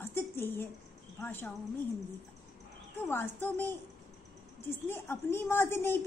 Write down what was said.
अस्तित्व यही है भाषाओं में हिंदी का। तो वास्तव में जिसने अपनी माँ से नहीं।